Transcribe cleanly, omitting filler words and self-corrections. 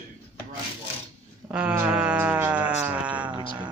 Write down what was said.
Ah.